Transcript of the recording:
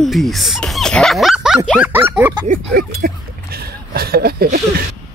Peace. Alright?